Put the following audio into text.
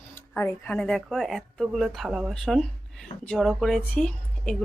আর এখানে দেখো এতগুলো থালা বাসন জড়ো করেছি, এগুলো।